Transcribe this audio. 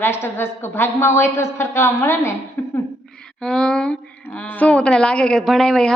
રાષ્ટ્રધ્વજ ભાગમાં હોય તો જ ફરકાવા મળે ને. હા, શું તને લાગે કે ભણાવ્યા?